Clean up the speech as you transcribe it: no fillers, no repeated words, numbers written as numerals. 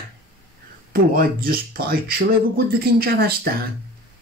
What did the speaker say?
Pulò e spaccia, leva quiddu che non ci sta.